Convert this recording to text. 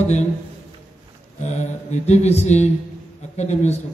Then the DVC Academies.